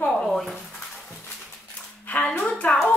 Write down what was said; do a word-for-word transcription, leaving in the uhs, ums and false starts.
Poi Hanuta.